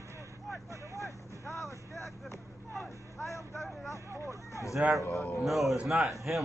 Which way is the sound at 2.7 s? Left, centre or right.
Centre.